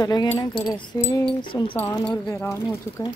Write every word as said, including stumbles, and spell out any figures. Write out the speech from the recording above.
चले गए ना, घर ऐसे सुनसान और वीरान हो चुका है।